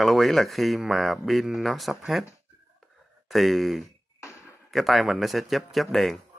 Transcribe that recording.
Lưu ý là khi mà pin nó sắp hết thì cái tay mình nó sẽ chớp chớp đèn.